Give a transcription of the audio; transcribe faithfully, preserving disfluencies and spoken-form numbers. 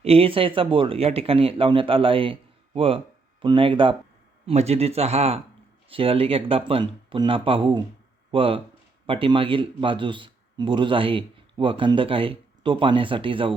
A S आयचा board या ठिकाणी लावण्यात आला आहे व पुन्हा एकदा मस्जिदीचा हा शिलालेख एकदा आपण पुन्हा पाहू व पाठीमागील बाजूस बुरुज आहे व खंदक आहे, तो पाहण्यासाठी जाऊ.